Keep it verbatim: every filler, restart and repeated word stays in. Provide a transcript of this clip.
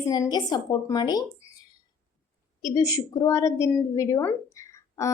ನನಗೆ ಸಪೋರ್ಟ್ ಮಾಡಿ. ಇದು ಶುಕ್ರವಾರದ ದಿನದ ವಿಡಿಯೋ.